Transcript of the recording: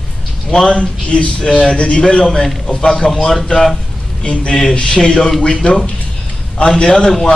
One is the development of Vaca Muerta in the shale oil window, and the other one.